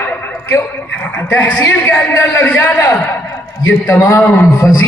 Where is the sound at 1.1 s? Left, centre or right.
Left.